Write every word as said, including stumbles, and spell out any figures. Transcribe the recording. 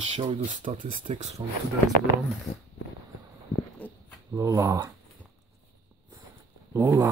Show you the statistics from today's run. Lola. Lola.